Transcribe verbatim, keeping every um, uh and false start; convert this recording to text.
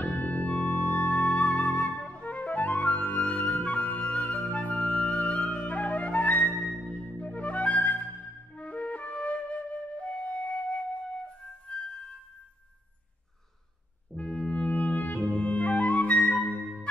(no speech)